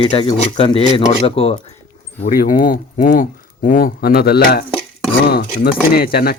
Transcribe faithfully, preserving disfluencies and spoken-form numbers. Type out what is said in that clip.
ನೀಟಾಗಿ ಹುರ್ಕಂಡು ನೋಡಬೇಕು. ಉರಿ ಹ್ಞೂ ಹ್ಞೂ ಹ್ಞೂ ಅನ್ನೋದಲ್ಲ, ಹ್ಞೂ ಅನ್ನಿಸ್ತೀನಿ ಚೆನ್ನಾಗಿ.